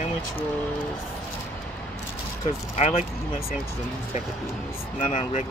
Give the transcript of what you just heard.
Sandwich rolls, because I like to eat my sandwiches on these type of things, not on regular.